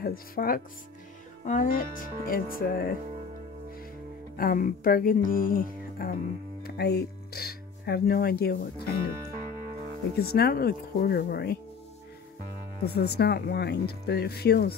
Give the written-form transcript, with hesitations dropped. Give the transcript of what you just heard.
Has fox on it. It's a burgundy, I have no idea what kind of, like, it's not really corduroy because it's not lined, but it feels